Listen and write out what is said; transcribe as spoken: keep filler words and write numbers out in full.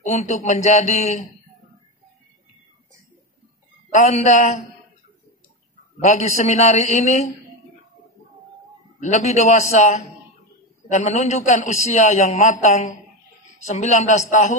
Untuk menjadi tanda bagi seminari ini lebih dewasa dan menunjukkan usia yang matang sembilan belas tahun.